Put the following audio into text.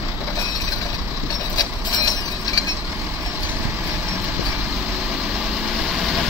(no speech)